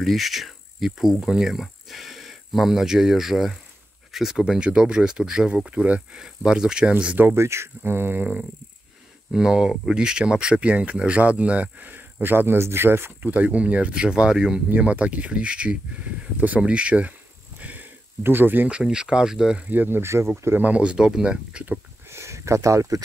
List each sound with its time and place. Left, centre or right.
0.0 s speech: centre
7.2 s speech: right
9.3 s speech: centre; by 13.1 s right
13.2 s speech: right; by 14.6 s centre
14.8 s speech: right
17.6 s a sound: right
18.2 s speech: right
18.7 s speech: centre
19.7 s speech: right
20.0 s speech: right
20.4 s speech: right
20.7 s speech: centre
22.1 s a sound: right